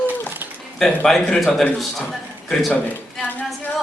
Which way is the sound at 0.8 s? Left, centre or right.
Centre.